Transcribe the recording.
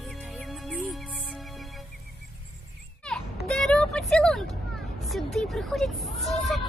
Таємниць. Дерево поцілунків. Сюди приходять всі.